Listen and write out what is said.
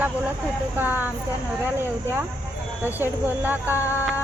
बोलत होतो का आमच्या नवऱ्याला येऊ द्या, तर शेठ बोलला का.